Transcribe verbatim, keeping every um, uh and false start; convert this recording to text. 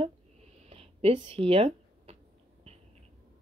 Bis hier.